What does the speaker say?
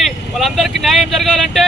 వాళ్ళందరికీ న్యాయం జరగాలంటే.